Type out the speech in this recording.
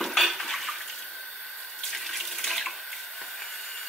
(no speech)